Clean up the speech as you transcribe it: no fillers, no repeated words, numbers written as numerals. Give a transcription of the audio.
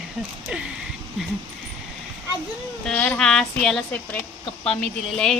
अजून. तर हा सियाला सेपरेट कप्पा मी दिलेला आहे.